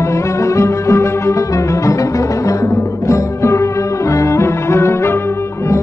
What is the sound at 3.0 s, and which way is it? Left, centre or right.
Music, left.